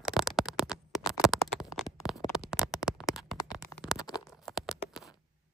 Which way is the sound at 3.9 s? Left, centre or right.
Centre.